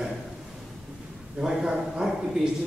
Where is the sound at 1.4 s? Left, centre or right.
Centre.